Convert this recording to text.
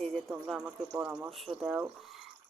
যে তোমরা আমাকে পরামর্শ দাও।